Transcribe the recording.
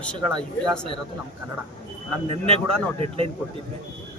ವರ್ಷಗಳ ಇತಿಹಾಸ ಇರೋದು ನಮ್ಮ ಕನ್ನಡ. ನಮ್ಮ ನಿನ್ನೆ ಕೂಡ ನಾವು ಡೆಡ್ಲೈನ್ ಕೊಟ್ಟಿದ್ವಿ.